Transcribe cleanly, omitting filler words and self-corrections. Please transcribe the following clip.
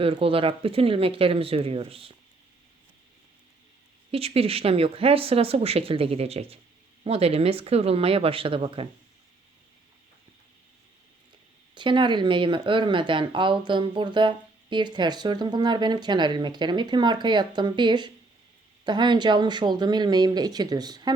Örgü olarak bütün ilmeklerimizi örüyoruz. Hiçbir işlem yok. Her sırası bu şekilde gidecek. Modelimiz kıvrılmaya başladı bakın. Kenar ilmeğimi örmeden aldım. Burada bir ters ördüm. Bunlar benim kenar ilmeklerim. İpimi arkaya attım. Bir. Daha önce almış olduğum ilmeğimle iki düz.